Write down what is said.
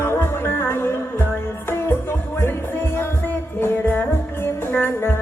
มายิ้มหน่อยสิ ยิ้มสิยิ้มสิที่รักยิ้มนานๆ